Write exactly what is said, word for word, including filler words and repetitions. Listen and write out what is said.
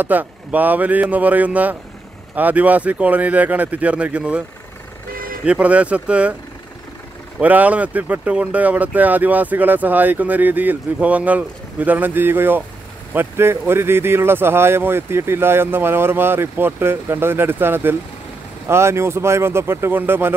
ബാവലി എന്ന് പറയുന്ന ആദിവാസി കോളനിയിലേക്കാണ് എത്തിച്ചേർന്നിരിക്കുന്നത്. ഈ പ്രദേശത്ത് ഒരാളും എത്തിപ്പെട്ടുകൊണ്ട് അവിടുത്തെ ആദിവാസികളെ സഹായിക്കുന്ന രീതിയിൽ വിഭവങ്ങൾ വിതരണം ചെയ്യുകയോ മറ്റ് ഒരു രീതിയിലുള്ള സഹായമോ എത്തിയിട്ടില്ല എന്ന് മനോരമ റിപ്പോർട്ട് കണ്ടതിന്റെ അടിസ്ഥാനത്തിൽ ആ ന്യൂസുമായി ബന്ധപ്പെട്ടുകൊണ്ട് മനോ